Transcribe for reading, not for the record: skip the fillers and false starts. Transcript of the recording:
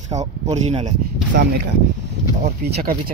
इसका ओरिजिनल है सामने का, और पीछे का भी।